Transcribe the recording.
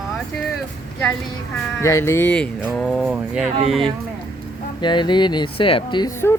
อ๋อ ชื่อยายลีค่ะ ยายลีโอ้ยายลี ยายลีนี่แซ่บที่สุด